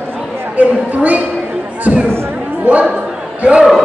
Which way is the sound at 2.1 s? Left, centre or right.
Right.